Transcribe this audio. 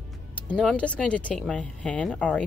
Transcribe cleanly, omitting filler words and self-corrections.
Now I'm just going to take my hand, or